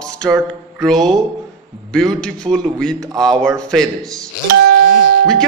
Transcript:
Upstart crow, beautiful with our feathers. We